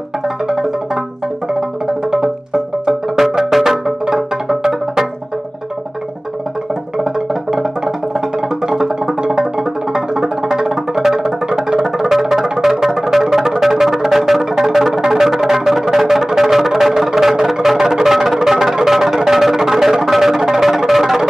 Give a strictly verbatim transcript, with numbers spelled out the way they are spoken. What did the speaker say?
(no speech)